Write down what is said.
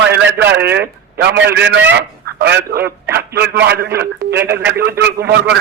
महिला जी आहे त्या महिलेनं केस माझे देण्यासाठी जयकुमार.